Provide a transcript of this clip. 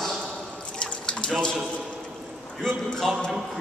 And Joseph, you have become new